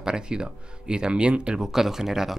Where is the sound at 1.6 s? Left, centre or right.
Centre.